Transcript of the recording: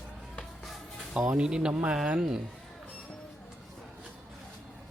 อ๋อ นี่ดินน้ำมัน